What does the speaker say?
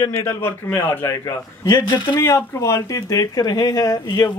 ये needle work में आ जाएगा। ये जितनी आप क्वालिटी देख रहे हैं ये।